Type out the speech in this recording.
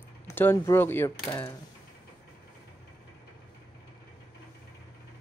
Don't broke your pen.